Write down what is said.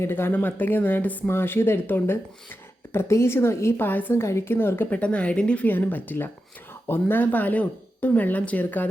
കാരണം മത്തങ്ങ നന്നായിട്ട് സ്മാഷ് ചെയ്തെടുത്തോണ്ട് പ്രത്യേകിച്ച് ഈ പായസം കഴിക്കുന്നവർക്ക് പെട്ടെന്ന് ഐഡൻറ്റിഫൈ ചെയ്യാനും പറ്റില്ല. ഒന്നാം പാല് ഒട്ടും വെള്ളം ചേർക്കാതെ.